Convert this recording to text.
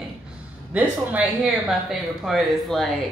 This one right here, my favorite part is like.